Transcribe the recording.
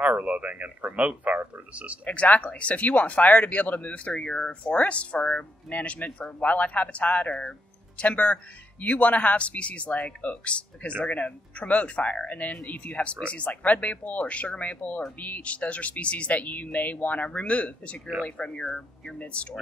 Fire loving and promote fire through the system. Exactly. So if you want fire to be able to move through your forest for management for wildlife habitat or timber, you want to have species like oaks because they're going to promote fire. And then if you have species like red maple or sugar maple or beech, those are species that you may want to remove, particularly from your mid-story.